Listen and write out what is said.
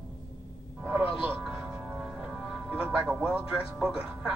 How do I look? You look like a well-dressed booger.